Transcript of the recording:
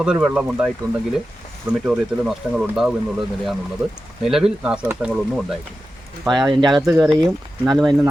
കൂടുതൽ വെള്ളം ഉണ്ടായിട്ടുണ്ടെങ്കിൽ ക്രിമറ്റോറിയത്തിൽ നഷ്ടങ്ങൾ ഉണ്ടാകും എന്നുള്ള നിലയാണുള്ളത്. നിലവിൽ നാശനഷ്ടങ്ങളൊന്നും ഉണ്ടായിട്ടില്ല. അപ്പം അതിന്റെ അകത്ത് കയറിയും എന്നാലും അതിന്.